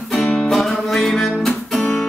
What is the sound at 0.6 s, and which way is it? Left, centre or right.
Music, centre.